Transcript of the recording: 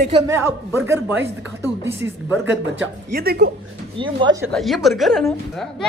देखिए मैं आप बर्गर बॉयज दिखाता हूँ। This is burger बच्चा, ये देखो, ये माशाल्लाह ये बर्गर है ना।